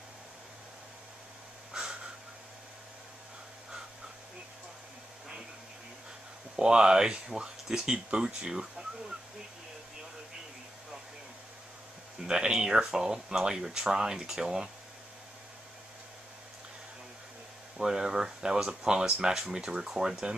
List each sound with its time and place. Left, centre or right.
1.7 s a sound: right
6.5 s speech: centre
12.3 s speech: centre
17.7 s speech: centre